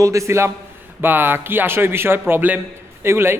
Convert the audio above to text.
বলতেছিলাম বা কি আশয় বিষয় প্রবলেম, এগুলাই।